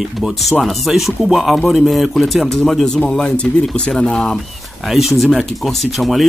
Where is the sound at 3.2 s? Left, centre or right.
Centre.